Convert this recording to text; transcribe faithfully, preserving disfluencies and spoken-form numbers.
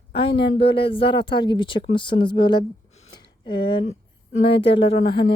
Aynen böyle zar atar gibi çıkmışsınız böyle, e, ne derler ona hani.